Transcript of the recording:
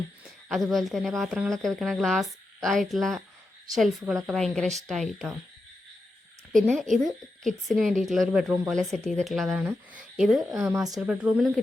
അതുപോലെ തന്നെ പാത്രങ്ങളൊക്കെ വെക്കണ ഗ്ലാസ് ആയിട്ടുള്ള ഷെൽഫുകളൊക്കെ ഭയങ്കര ഇഷ്ടമായി കേട്ടോ. പിന്നെ ഇത് കിഡ്സിന് വേണ്ടിയിട്ടുള്ള ഒരു ബെഡ്റൂം പോലെ സെറ്റ് ചെയ്തിട്ടുള്ളതാണ്. ഇത് മാസ്റ്റർ ബെഡ്റൂമിലും.